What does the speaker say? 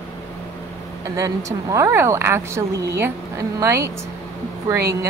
And then tomorrow, actually, I might bring